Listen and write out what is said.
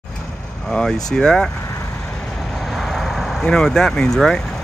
Oh, you see that? You know what that means, right?